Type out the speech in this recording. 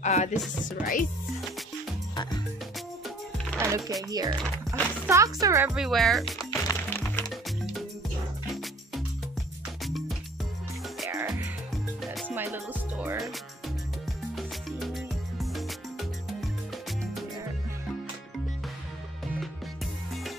This is rice. And okay, here. Socks are everywhere. There. That's my little store. See? There.